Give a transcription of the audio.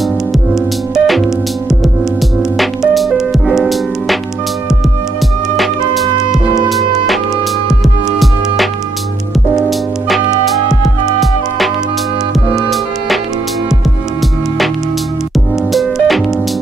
(no speech)